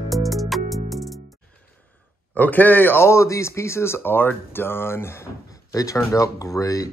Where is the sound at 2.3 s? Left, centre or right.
Centre.